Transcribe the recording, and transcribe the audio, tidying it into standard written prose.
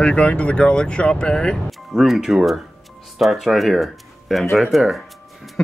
Are you going to the garlic shop, eh? Room tour. Starts right here. Ends right there.